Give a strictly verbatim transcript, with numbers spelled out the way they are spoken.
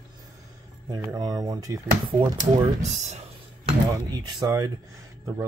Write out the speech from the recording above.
There are one, two, three, four ports on each side. The